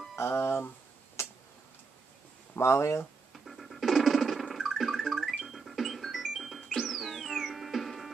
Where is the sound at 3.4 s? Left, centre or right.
Centre.